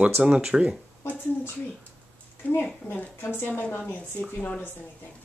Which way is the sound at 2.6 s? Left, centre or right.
Left.